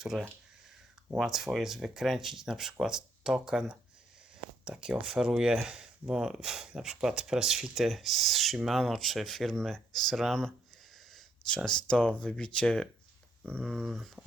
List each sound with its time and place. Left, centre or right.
0.0 s speech: centre
13.4 s speech: left
13.8 s speech: centre